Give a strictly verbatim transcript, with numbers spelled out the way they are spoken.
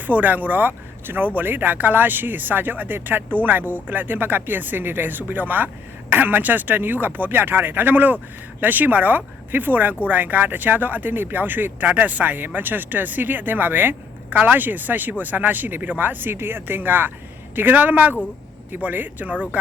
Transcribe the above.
ဖိုဒန်ကိုတော့ကျွန်တော်တို့ပေါ့လေဒါကာလရှည်စာချုပ်အသစ်ထပ်တိုးနိုင်ဖို့ကလပ်အသင်းဘက်ကပြင်ဆင်နေတယ်ဆိုပြီးတော့မှ Manchester News ကဖော်ပြထားတယ်။ဒါကြောင့်မလို့လက်ရှိမှာတော့ Phil Foden ကိုယ်တိုင်ကတခြားသောအသင်းတွေပြောင်းရွှေ့ဒါထက်စာရင် Manchester City အသင်းမှာပဲကာလရှည်ဆက်ရှိဖို့ဆန္ဒရှိနေပြီးတော့မှ City အသင်းကဒီကစားသမားကိုဒီပေါ့လေကျွန်တော်တို့